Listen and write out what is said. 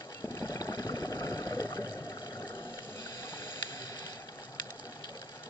(no speech)